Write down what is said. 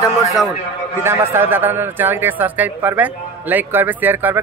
ପୀତାମ୍ବର ସାହୁ। ପୀତାମ୍ବର ସାହୁ ଦାଦା ଚ୍ୟାନେଲ୍ ଟିକେ ସବସ୍କ୍ରାଇବ୍ କରବେ, ଲାଇକ୍ କରବେ, ସେୟାର କରବେ।